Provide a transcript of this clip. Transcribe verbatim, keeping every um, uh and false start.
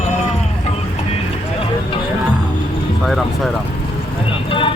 Sairam Sairam.